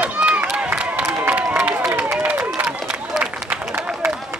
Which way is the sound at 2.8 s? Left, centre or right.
Centre.